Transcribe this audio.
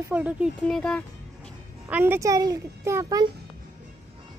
Photo खींचने का। अंदर चलते हैं अपन।